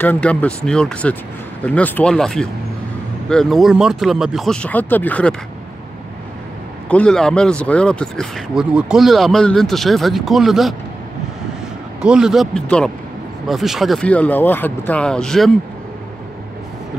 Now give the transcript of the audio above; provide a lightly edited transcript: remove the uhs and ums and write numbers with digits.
كان جنب نيويورك سيتي، الناس تولع فيهم، لأن وول مارت لما بيخش حتى بيخربها. كل الأعمال الصغيرة بتتقفل، وكل الأعمال اللي انت شايفها دي كل ده بيتضرب، ما فيش حاجة فيها الا واحد بتاع جيم.